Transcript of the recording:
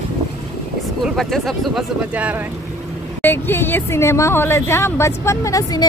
School बच्चे सब सुबह सुबह जा रहे हैं। देखिए ये सिनेमा हॉल है, जहाँ बचपन में ना सिनेमा।